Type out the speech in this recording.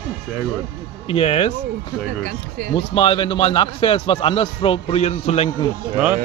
Sehr gut. Yes. Sehr gut. Muss mal, wenn du mal nackt fährst, was anderes probieren zu lenken. Ne?